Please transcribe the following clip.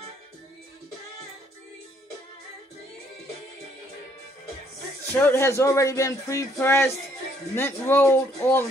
Shirt has already been pre-pressed, lint rolled, all of